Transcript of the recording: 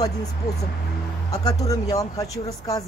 Один способ, о котором я вам хочу рассказать.